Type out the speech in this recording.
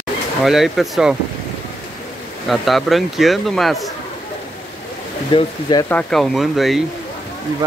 Olha aí, pessoal. Já tá branqueando, mas se Deus quiser tá acalmando aí. E vai.